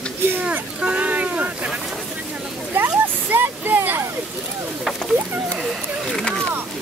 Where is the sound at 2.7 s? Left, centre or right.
Right.